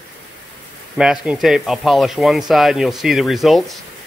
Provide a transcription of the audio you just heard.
Masking tape, I'll polish one side and you'll see the results.